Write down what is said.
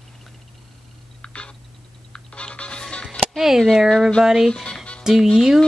Hey there, everybody. Do you